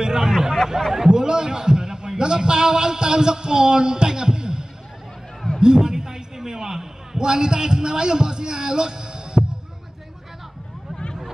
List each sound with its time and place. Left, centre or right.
0.2 s hubbub: centre
0.7 s speech: centre
1.1 s a sound: right
7.2 s a man's voice: right